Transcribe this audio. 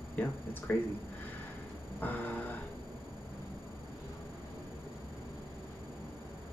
Yeah, it's crazy.